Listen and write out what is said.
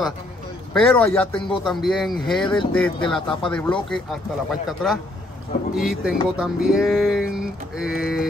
Pero allá tengo también header desde la tapa de bloque hasta la parte de atrás. Y tengo también